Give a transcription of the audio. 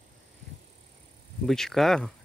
Бычка.